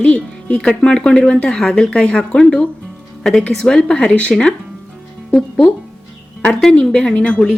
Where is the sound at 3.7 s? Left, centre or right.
Centre.